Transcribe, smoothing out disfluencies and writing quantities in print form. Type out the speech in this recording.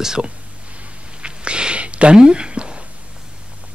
So. Dann.